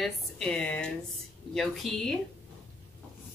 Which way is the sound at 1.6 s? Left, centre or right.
Centre.